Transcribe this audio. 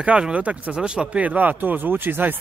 Kažemo da je utakmica završila 5-2, to zvuči zaista